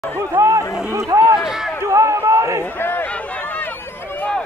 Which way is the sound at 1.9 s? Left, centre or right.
Right.